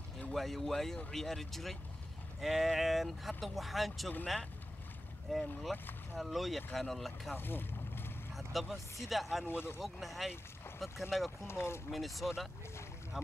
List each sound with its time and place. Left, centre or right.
0.3 s speech: centre
5.3 s speech: centre
7.3 s vehicle: left
8.4 s vehicle: centre
9.0 s speech: centre
9.5 s speech: left
9.8 s speech: centre
11.4 s speech: left
11.9 s speech: centre